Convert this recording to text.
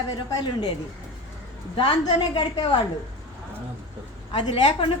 50 రూపాయలు ఉండేది, దాంతోనే గడిపేవాళ్ళు. అది లేకుండా.